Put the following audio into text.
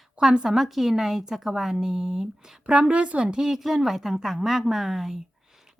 ความสามัคคีในจักรวาลนี้ พร้อมด้วยส่วนที่เคลื่อนไหวต่างๆ มากมาย